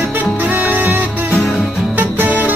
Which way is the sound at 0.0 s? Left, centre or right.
Right.